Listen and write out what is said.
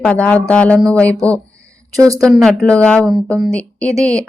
పదార్థాలను వైపు చూస్తున్నట్లుగా ఉంటుంది. ఇది.